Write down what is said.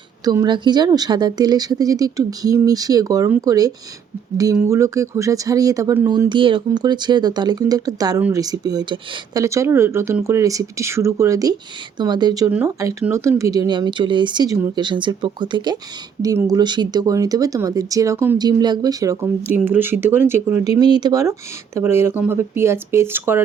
তোমরা কি জানো, সাদা তেলের সাথে যদি একটু ঘি মিশিয়ে গরম করে ডিমগুলোকে খোসা ছাড়িয়ে তারপর নুন দিয়ে এরকম করে ছেড়ে দাও, তাহলে কিন্তু একটা দারুণ রেসিপি হয়ে যায়। তাহলে চলো নতুন করে রেসিপিটি শুরু করে দিই তোমাদের জন্য। আর একটা নতুন ভিডিও নিয়ে আমি চলে এসেছি ঝুমুর ক্রিয়েশনসের পক্ষ থেকে। ডিমগুলো সিদ্ধ করে নিতে হবে, তোমাদের যেরকম ডিম লাগবে সেরকম ডিমগুলো সিদ্ধ করে যে কোনো ডিমই নিতে পারো। তারপরে এরকমভাবে পেঁয়াজ পেস্ট করার।